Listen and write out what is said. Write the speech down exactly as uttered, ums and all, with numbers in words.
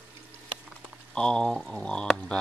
All along back.